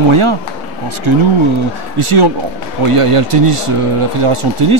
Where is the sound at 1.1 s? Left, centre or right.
Right.